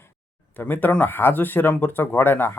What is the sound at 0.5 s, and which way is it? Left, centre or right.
Speech, left.